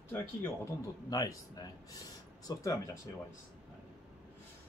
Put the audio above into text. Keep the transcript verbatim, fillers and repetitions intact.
トウェア企業はほとんどないですね。ソフトウェアめちゃくちゃ弱いです。はい。